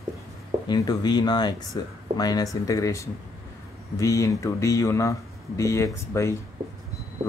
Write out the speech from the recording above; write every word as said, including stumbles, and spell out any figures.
Into Veena x minus integration v into tuna dx by.